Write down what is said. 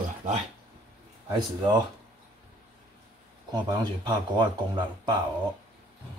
来，开始喽！看白同学拍鼓仔功力有饱哦。